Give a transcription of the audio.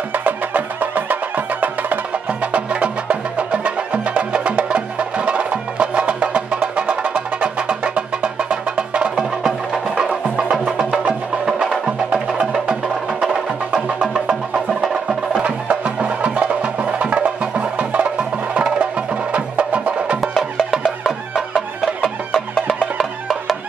(no speech)